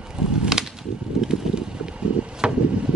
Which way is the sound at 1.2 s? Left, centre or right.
Centre.